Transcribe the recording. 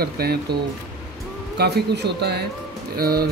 करते हैं तो काफ़ी कुछ होता है।